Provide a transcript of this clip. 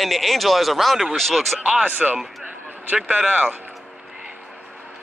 And the angel eyes around it, which looks awesome. Check that out.